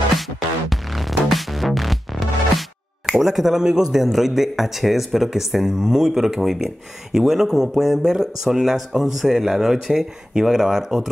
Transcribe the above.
Hola, ¿qué tal amigos de Android HD? Espero que estén muy pero que muy bien. Y bueno, como pueden ver, son las 11 de la noche. Iba a grabar otro